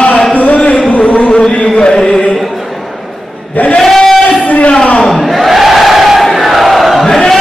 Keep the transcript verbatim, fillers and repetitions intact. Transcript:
बहादुर भूल गए। जय श्री राम। जय।